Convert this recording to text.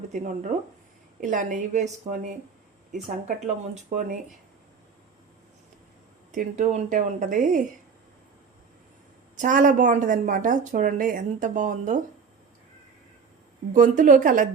తినుండ్రు. ఇలా నెయ్యి వేసుకొని ఈ సంకట్లో ముంచుకొని తింటూ ఉంటే ఉంటుంది, చాలా బాగుంటుంది అనమాట. చూడండి ఎంత బాగుందో, గొంతులోకి అలా.